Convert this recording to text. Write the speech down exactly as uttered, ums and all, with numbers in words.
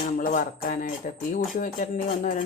നമ്മൾ വറുക്കാനായിട്ട് തീ കൂട്ടി വെച്ചിട്ടുണ്ടെങ്കിൽ ഒന്നോ.